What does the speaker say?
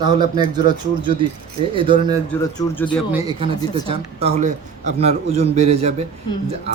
তাহলে আপনি এক জোড়া চূড় যদি এই ধরনের এক জোড়া চূড় যদি আপনি এখানে দিতে চান তাহলে আপনার ওজন বেড়ে যাবে।